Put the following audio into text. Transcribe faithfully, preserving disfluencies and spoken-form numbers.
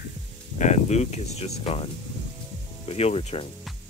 And Luke is just gone, but he'll return.